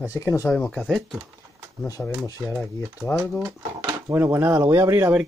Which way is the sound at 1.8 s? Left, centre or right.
Left.